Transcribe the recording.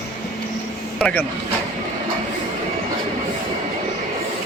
না কেন?